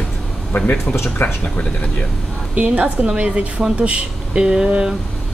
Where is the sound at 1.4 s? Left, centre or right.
Left.